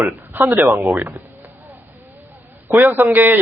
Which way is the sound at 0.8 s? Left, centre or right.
Right.